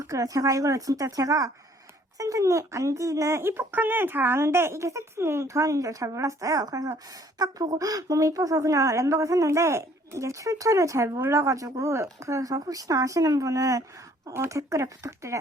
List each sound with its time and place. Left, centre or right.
0.0 s speech: right